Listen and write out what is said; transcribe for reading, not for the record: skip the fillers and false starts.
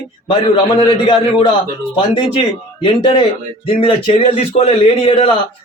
మరియు రమణారెడ్డి గారిని కూడా స్పందించి వెంటనే దీని మీద చర్యలు తీసుకోవాలి. లేని ఎడల.